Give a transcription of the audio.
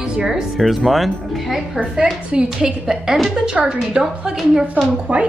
Use yours. Here's mine. Okay, perfect. So you take the end of the charger, you don't plug in your phone quite